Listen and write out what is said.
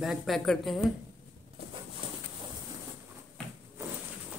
Bag pack करते हैं।